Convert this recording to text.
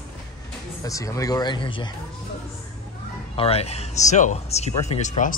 Let's see, I'm gonna go right in here, Jay. All right, so let's keep our fingers crossed.